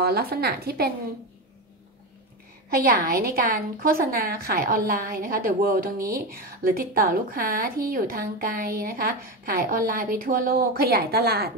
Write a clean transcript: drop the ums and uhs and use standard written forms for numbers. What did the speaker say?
ลักษณะที่เป็น ขยายในการโฆษณาขายออนไลน์นะคะ The World ตรงนี้ หรือติดต่อลูกค้าที่อยู่ทางไกลนะคะ ขายออนไลน์ไปทั่วโลก ขยายตลาด